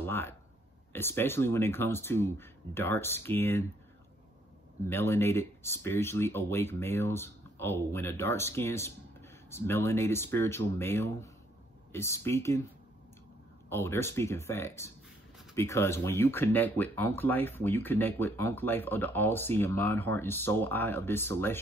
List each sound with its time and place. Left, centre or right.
0.0 s a sound: centre
0.9 s speech: centre
4.8 s speech: centre
13.7 s speech: centre